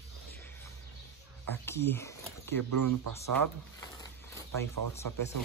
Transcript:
Aqui quebrou ano passado. Tá em falta essa peça.